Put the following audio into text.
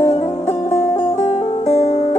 (no speech)